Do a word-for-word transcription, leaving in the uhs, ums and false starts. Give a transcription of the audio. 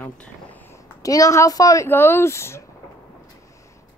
Do you know how far it goes?